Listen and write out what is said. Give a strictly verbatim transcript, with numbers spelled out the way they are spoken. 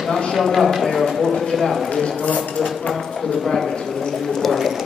Not shown up, they are forfeited out. Please come up to the front to the brackets for the reporting.